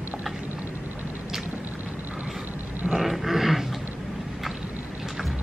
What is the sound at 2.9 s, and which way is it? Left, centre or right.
Dog, centre.